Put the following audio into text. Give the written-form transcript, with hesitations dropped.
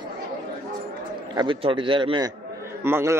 अभी थोड़ी देर में मंगला।